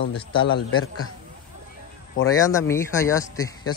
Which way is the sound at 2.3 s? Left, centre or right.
Centre.